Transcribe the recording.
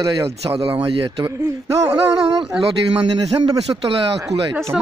Lei ha alzato la maglietta. No, no, no, no, lo devi mantenere sempre per sotto al culetto.